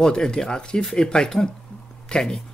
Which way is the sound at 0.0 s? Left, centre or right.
Left.